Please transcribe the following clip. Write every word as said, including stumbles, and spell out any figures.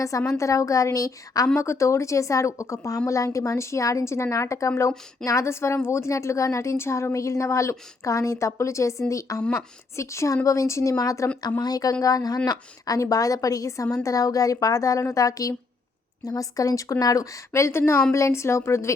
సమంతరావు గారిని అమ్మకు తోడు చేశాడు. ఒక పాము లాంటి మనిషి ఆడించిన నాటకంలో నాదస్వరం ఊదినట్లుగా నటించారు మిగిలిన వాళ్ళు. కానీ తప్పులు చేసింది అమ్మ, శిక్ష అనుభవించింది మాత్రం అమాయకంగా నాన్న అని బాధపడి సమంతరావు గారి పాదాలను తాకి నమస్కరించుకున్నాడు. వెళ్తున్న అంబులెన్స్లో పృథ్వీ.